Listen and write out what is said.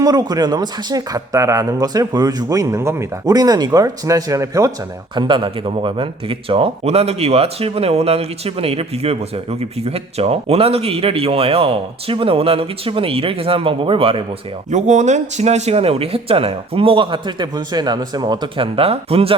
으로 그려놓으면 사실 같다라는 것을 보여주고 있는 겁니다. 우리는 이걸 지난 시간에 배웠잖아요. 간단하게 넘어가면 되겠죠. 5 나누기 2와 7분의 5 나누기 7분의 2를 비교해보세요. 여기 비교했죠. 5 나누기 2를 이용하여 7분의 5 나누기 7분의 2를 계산하는 방법을 말해보세요. 요거는 지난 시간에 우리 했잖아요. 분모가 같을 때 분수의 나눗셈은 어떻게 한다? 분자.